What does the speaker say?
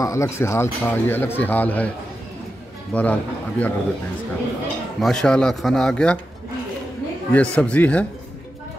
अलग से हाल था, ये अलग से हाल है। बहरहाल अभी ऑर्डर देते हैं इसका। माशाअल्लाह खाना आ गया। ये सब्ज़ी है।